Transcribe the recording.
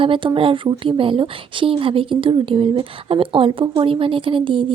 তোমরা রুটি বেলো সেইভাবেই কিন্তু রুটি বেলবে। আমি অল্প পরিমাণে এখানে দিয়ে।